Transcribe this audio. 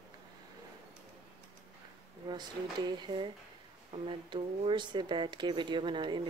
Grocery day है और मैं दूर से बैठ के वीडियो बना रही हूँ।